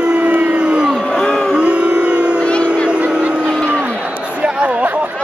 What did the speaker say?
吓我！